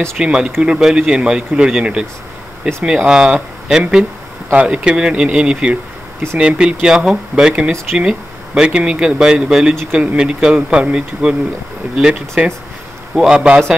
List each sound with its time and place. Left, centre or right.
0.2 s speech: centre